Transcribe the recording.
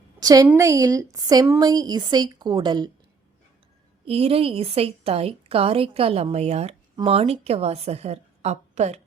சென்னையில் செம்மை இசைக்கூடல். இறை இசைத்தாய் காரைக்கால் அம்மையார், மாணிக்கவாசகர், அப்பர்.